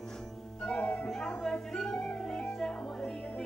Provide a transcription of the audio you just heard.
Oh, we have a drink later. I want to.